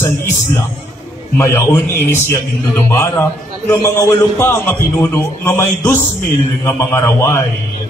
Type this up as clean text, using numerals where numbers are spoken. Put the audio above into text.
San isla. Mayaon ini siya gindudumara nga mga walo pa nga pinuno nga may 2,000 nga mga raway.